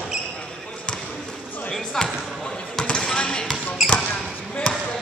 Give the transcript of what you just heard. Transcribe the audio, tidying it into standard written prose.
You understand?